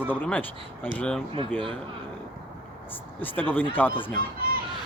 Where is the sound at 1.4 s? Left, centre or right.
Right.